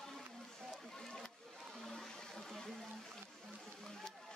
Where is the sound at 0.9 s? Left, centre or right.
Centre.